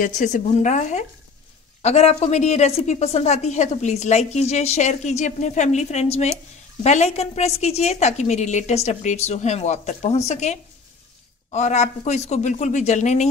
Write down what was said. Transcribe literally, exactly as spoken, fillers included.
अच्छे से भुन रहा है। अगर आपको मेरी ये रेसिपी पसंद आती है तो प्लीज़ लाइक कीजिए, शेयर कीजिए अपने फैमिली फ्रेंड्स में, bell icon press कीजिए ताकि मेरी लेटेस्ट अपडेट्स जो हैं वो आप तक पहुंच सकें। और आपको इसको बिल्कुल भी जलने नहीं।